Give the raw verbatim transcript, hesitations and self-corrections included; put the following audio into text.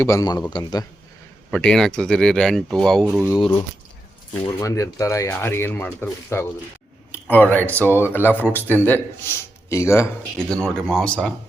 ಬಂದ್ ಮಾಡ್ಬೇಕಂತ. ಬಟ್ ಏನಾಗ್ತದೆ ರೀ, ರೆಂಟು, ಅವರು ಇವರು ನೂರು ಮಂದಿ ಇರ್ತಾರೆ, ಯಾರು ಏನು ಮಾಡ್ತಾರೆ ಗೊತ್ತಾಗೋದಿಲ್ಲ. All right, so ಎಲ್ಲ ಫ್ರೂಟ್ಸ್ ತಿಂದೆ. ಈಗ ಇದು ನೋಡ್ರಿ ಮಾಂಸ.